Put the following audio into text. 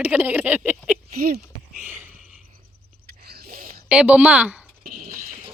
పట్టుకొని ఎగిరేది. ఏ బొమ్మ.